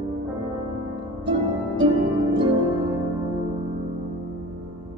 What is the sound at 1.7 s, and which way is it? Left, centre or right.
Harp, centre.